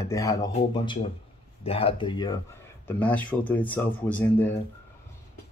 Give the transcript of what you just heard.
They had a whole bunch of, they had the mash filter itself was in there.